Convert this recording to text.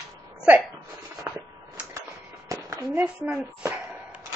So, in this month's